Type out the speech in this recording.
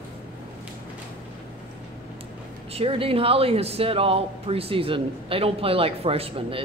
Cheridene Holly has said all preseason, they don't play like freshmen.